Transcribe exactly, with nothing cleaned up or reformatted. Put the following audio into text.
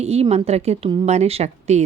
ಈ ಮಂತ್ರಕ್ಕೆ ತುಂಬಾ ಶಕ್ತಿ.